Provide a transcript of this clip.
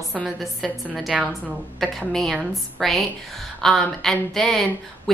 Some of the sits and the downs and the commands, right? And then